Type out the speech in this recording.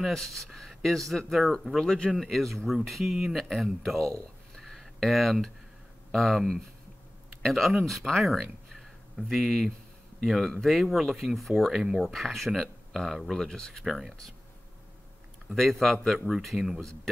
Is that their religion is routine and dull, and uninspiring. They were looking for a more passionate religious experience. They thought that routine was